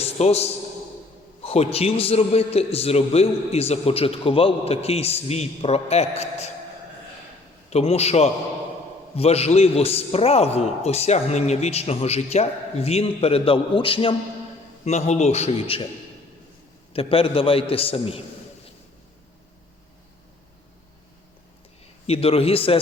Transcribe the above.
Христос хотів зробити, зробив і започаткував такий свій проект. Тому що важливу справу осягнення вічного життя Він передав учням, наголошуючи: тепер давайте самі. І, дорогі сестри,